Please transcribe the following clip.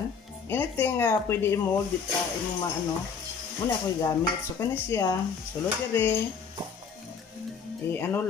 Anything pwede i-mold dito imong maano, muna ako gamit. So kani siya, sulod dire. I ano.